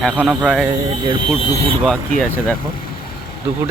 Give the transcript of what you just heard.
এখনও প্রায় 1.5 foot 2 foot বাকি আছে। দেখো 2 ফুট।